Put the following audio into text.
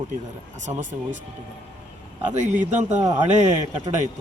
ಕೊಟ್ಟಿದ್ದಾರೆ, ಆ ಸಂಸ್ಥೆ ವಹಿಸ್ಕೊಟ್ಟಿದ್ದಾರೆ. ಆದರೆ ಇಲ್ಲಿ ಇದ್ದಂಥ ಹಳೆ ಕಟ್ಟಡ ಇತ್ತು.